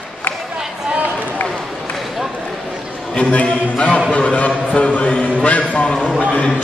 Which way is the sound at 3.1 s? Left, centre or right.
Left.